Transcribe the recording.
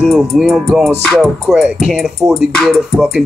Do. We don't go and sell crack. Can't afford to get a fucking.